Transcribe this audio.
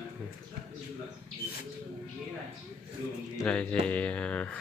Đây thì.